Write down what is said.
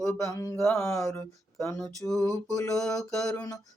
బంగారు, కనుచూపులో కరుణ.